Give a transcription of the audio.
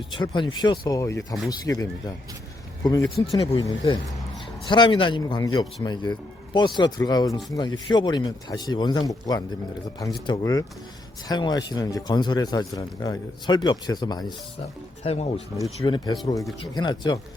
철판이 휘어서 이게 다 못 쓰게 됩니다. 보면 이게 튼튼해 보이는데 사람이 다니면 관계없지만 이게 버스가 들어가는 순간 이게 휘어버리면 다시 원상복구가 안 됩니다. 그래서 방지턱을 사용하시는 이제 건설회사들이라든가 설비업체에서 많이 사용하고 있습니다. 이 주변에 배수로 이렇게 쭉 해놨죠.